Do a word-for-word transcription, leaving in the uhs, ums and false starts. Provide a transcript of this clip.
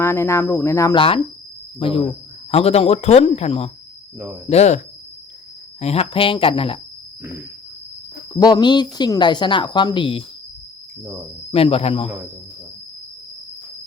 มาในนามลูกในนามหลาน มาอยู่เฮาก็ต้องอดทนท่านหมอ โดย เด้อให้ฮักแพงกันนั่นแหละบ่มีสิ่งใดชนะความดี โดย แม่นบ่ท่านหมอ โดยโดยโดย